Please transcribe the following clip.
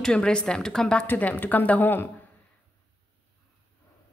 To embrace them, to come back to them, to come the home.